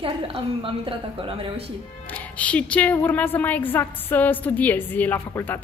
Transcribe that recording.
Chiar am intrat acolo, am reușit. Și ce urmează mai exact să studiezi la facultate?